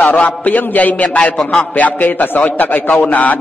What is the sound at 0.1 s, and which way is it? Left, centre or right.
A man's voice, left.